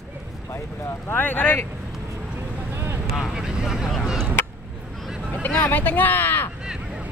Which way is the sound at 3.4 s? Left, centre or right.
Centre.